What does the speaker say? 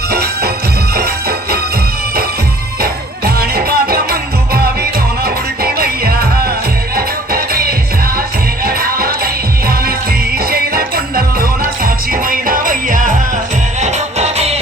కాణిపాక మందు బావిలోన ఉడితివయ్యా. స్వామి శ్రీశైల కొండల్లోన సాక్షిమైనవయ్యా.